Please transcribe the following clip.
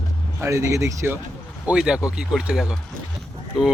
আর এদিকে দেখছো, ওই দেখো কি করছে দেখো। তো।